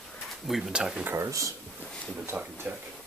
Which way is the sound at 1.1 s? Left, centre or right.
Right.